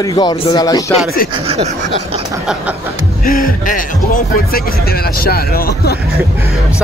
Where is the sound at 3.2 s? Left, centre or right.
Left.